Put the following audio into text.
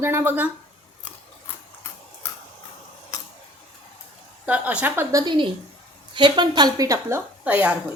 बघा. तर अशा पद्धतीने हे पण थालपीठ आपलं तयार होईल.